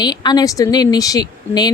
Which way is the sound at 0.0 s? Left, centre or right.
Centre.